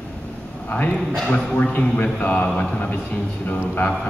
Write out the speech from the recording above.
I was working with Watanabe Shinichiro back.